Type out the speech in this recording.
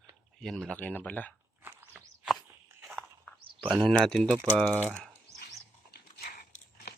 Ayan, malaki na pala. Paano natin to pa?